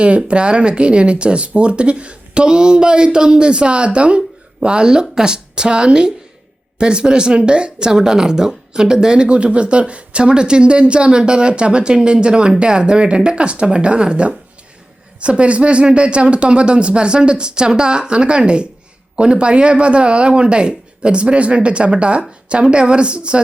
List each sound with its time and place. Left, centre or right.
0.0 s speech: right